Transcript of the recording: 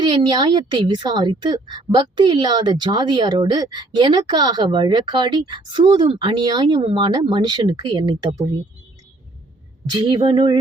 என் நியாயத்தை விசாரித்து பக்தி இல்லாத ஜாதியாரோடு எனக்காக வழக்காடி சூதும் அநியாயமுமான மனுஷனுக்கு என்னை தப்புவீர். ஜீவனுள்ள.